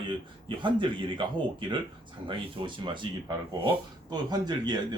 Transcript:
이 환절기니까 호흡기를 상당히 조심하시기 바라고, 또 환절기에.